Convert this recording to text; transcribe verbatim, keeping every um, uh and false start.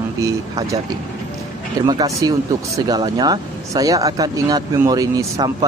Dihajati. Terima kasih untuk segalanya. Saya akan ingat memori ini sampai.